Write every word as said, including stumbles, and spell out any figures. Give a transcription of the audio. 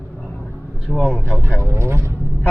ช่วงแถวแถว